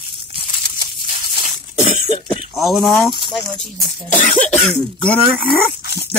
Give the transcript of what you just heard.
All in all, Like cheese is good. Gooder.